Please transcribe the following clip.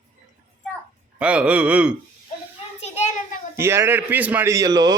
ಎರಡೆರಡು ಪೀಸ್ ಮಾಡಿದ್ಯಲ್ಲೋ.